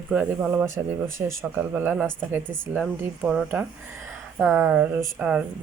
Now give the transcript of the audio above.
ফেব্রুয়ারি ভালোবাসা দিবসের সকালবেলা নাস্তা খাইতেছিলাম ডিম পরোটা আর।